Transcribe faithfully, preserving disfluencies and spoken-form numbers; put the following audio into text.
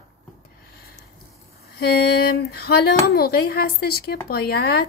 حالا موقعی هستش که باید.